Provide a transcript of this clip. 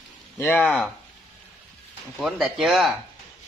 Yeah. Cuốn đẹp chưa?